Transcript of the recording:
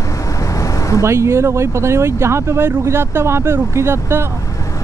तो भाई ये लोग भाई पता नहीं भाई जहाँ पे भाई रुक जाता है वहाँ पे रुक ही जाता है।